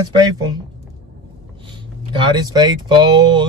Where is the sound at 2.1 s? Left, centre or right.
Centre.